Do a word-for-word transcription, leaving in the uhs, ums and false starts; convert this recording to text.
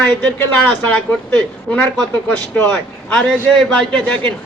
এদেরকে লাড়াচাড়া করতে ওনার কত কষ্ট হয়। আর এই যে এই ভাইটা দেখেন।